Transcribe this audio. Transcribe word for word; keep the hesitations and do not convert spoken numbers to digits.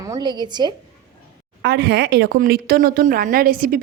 কেমন লেগেছে। আর হ্যাঁ, এরকম নিত্য নতুন রান্নার রেসিপি।